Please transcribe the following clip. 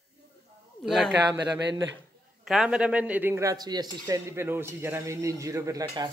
La cameraman. Cameraman, e ringrazio gli assistenti pelosi chiaramente in giro per la casa.